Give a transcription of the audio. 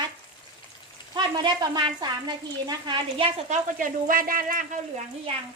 ทอดมาได้ประมาณ 3 นาทีนะคะ เดี๋ยวย่าสต๊อกก็จะดูว่าด้านล่างเขาเหลืองหรือยัง